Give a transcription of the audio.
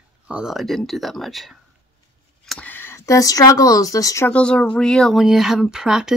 Although I didn't do that much. The struggles are real when you haven't practiced.